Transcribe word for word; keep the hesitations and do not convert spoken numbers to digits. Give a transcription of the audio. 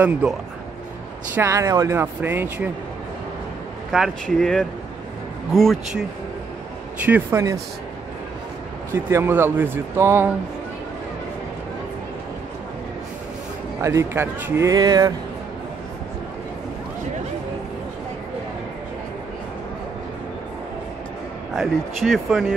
Chanel ali na frente, Cartier, Gucci, Tiffany's. Aqui temos a Louis Vuitton, ali Cartier, ali Tiffany's.